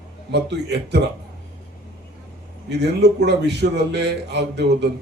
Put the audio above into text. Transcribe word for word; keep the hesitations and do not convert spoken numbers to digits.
ಮತ್ತು ಎತ್ತರ ಇದೆಲ್ಲೂ ಕೂಡ ವಿಶ್ವದಲ್ಲೇ ಆಗದೆ ಹೋದಂತ.